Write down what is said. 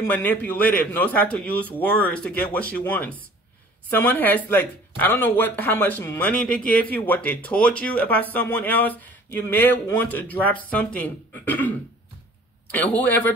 Manipulative, knows how to use words to get what she wants. Someone has, like, I don't know how much money they gave you, what they told you about someone else. You may want to drop something. And whoever